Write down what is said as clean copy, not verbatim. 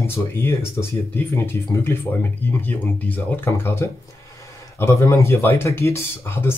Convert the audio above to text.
Zur Ehe ist das hier definitiv möglich, vor allem mit ihm hier und dieser Outcome-Karte. Aber wenn man hier weitergeht, hat es